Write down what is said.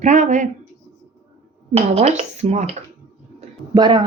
Приправи на ваш смак. Баран.